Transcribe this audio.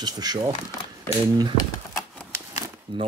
Just for sure. In